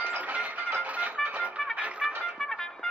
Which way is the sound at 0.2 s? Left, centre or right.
Right.